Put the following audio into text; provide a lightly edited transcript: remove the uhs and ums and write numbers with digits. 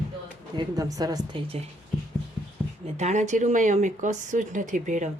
એકદમ સરસ થઈ જાય. અને ધાણા જીરુંમાં અમે કશું જ નથી ભેળવતા.